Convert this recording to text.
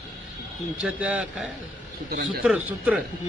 तुमच्या त्या काय सूत्र.